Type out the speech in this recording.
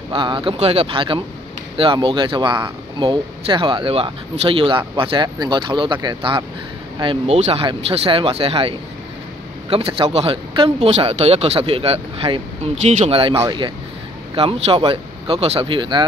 啊，咁舉起個牌，咁你話冇嘅就話冇，即係話你話唔需要啦，或者另外頭都得嘅，但係唔好就係唔出聲或者係咁直走過去，根本上係對一個售票員嘅係唔尊重嘅禮貌嚟嘅。咁作為嗰個售票員咧。